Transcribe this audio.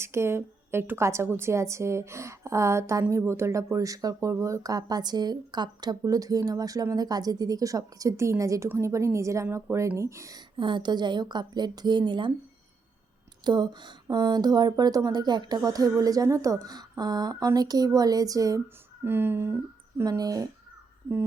আজকে একটু কাচাকুচি আছে, তানভীর বোতলটা পরিষ্কার করব, কাপ আছে, কাপ টাপগুলো ধুয়ে নেবো। আসলে আমাদের কাজের দিদিকে সব কিছু দিই না, যেটুকুনি পারি নিজেরা আমরা করে নিই। তো যাই হোক, কাপ প্লেট ধুয়ে নিলাম। তো ধোয়ার পরে তোমাদেরকে একটা কথাই বলে জানো তো, অনেকেই বলে যে মানে।